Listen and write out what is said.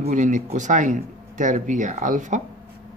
بيقول ان ال cosine تربيع الفا.